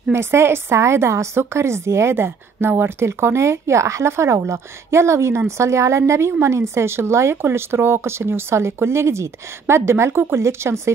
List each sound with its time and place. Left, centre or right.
0.1 s a woman's voice: right